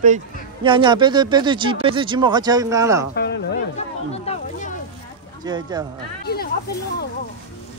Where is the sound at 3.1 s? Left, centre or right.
Left.